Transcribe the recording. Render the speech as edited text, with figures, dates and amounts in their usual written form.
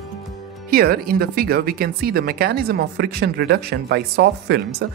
Here in the figure we can see the mechanism of friction reduction by soft films.